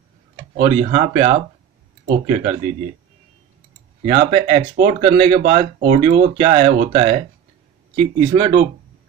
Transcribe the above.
और यहाँ पे आप ओके कर दीजिए। यहाँ पे एक्सपोर्ट करने के बाद ऑडियो क्या है होता है कि इसमें।